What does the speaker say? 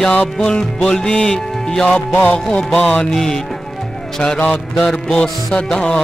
یا بلبلی یا باغبانی، چرا در صدا.